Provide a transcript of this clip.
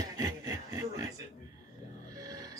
Verizon.